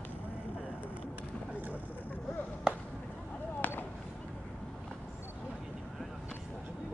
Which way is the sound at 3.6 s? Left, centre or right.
Left.